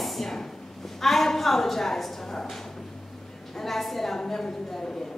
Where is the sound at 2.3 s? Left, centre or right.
Centre.